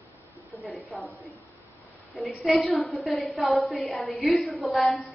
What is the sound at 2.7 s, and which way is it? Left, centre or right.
A woman's voice, centre.